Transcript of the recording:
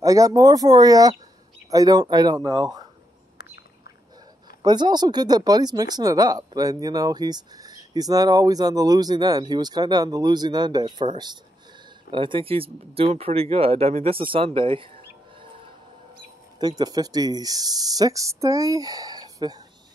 I got more for you. I don't know. But it's also good that Buddy's mixing it up. And, you know, he's not always on the losing end. He was kind of on the losing end at first. And I think he's doing pretty good. I mean, this is Sunday. I think the 56th day?